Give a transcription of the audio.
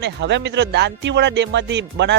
અને હવે મિત્રો, દાંતીવાડા ડેમમાંથી.